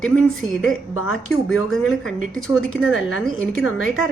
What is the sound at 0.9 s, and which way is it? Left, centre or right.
Speech, left.